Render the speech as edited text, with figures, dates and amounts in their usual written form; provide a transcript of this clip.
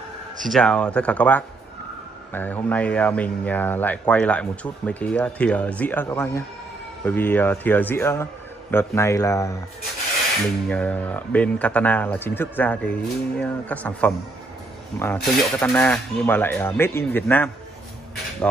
Xin chào tất cả các bác. Đấy, hôm nay mình lại quay lại một chút mấy cái thìa dĩa các bác nhé. Bởi vì thìa dĩa đợt này là mình bên Katana là chính thức ra cái các sản phẩm mà thương hiệu Katana nhưng mà lại made in Việt Nam.